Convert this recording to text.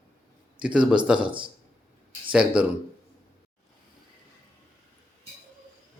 तिथेच बस तसाच सॅक धरून.